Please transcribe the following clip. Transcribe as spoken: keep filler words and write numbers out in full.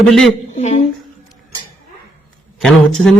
পেলি? কেন হচ্ছে জানিস?